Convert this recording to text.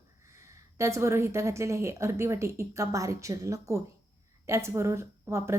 त्याचबरोबर इथं घातलेले आहे अर्धी वाटी इतका बारीक चिरलेला कोबी. त्याचबरोबर वापरत.